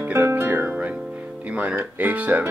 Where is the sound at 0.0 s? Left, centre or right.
Right.